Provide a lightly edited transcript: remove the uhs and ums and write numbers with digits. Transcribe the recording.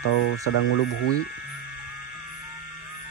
Atau sedang ngulub hui.